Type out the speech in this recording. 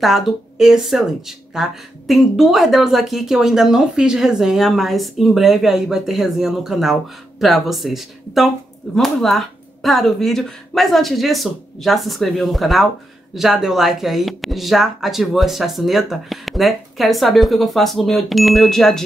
Estado excelente, tá? Tem duas delas aqui que eu ainda não fiz resenha, mas em breve aí vai ter resenha no canal pra vocês. Então, vamos lá para o vídeo. Mas antes disso, já se inscreveu no canal? Já deu like aí? Já ativou essa sineta, né? Quero saber o que eu faço no meu dia a dia.